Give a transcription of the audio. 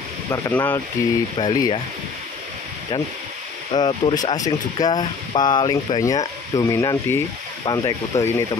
Terkenal di Bali ya. Dan turis asing juga paling banyak dominan di Pantai Kuta ini, teman.